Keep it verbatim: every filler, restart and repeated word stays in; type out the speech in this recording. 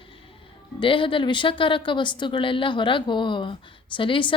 ದೇಹದಲ್ಲಿ ವಿಷಕಾರಕ ವಸ್ತುಗಳೆಲ್ಲ ಹೊರಗೆ ಹೋ ಸಲೀಸಾಗಿ.